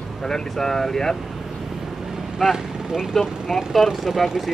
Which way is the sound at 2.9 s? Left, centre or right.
Right.